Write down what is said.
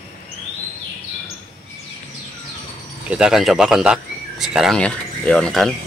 Kita akan coba kontak sekarang ya, di on kan.